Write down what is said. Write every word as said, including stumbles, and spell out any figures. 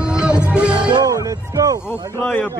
Let's go, let's go. Oh, Playa.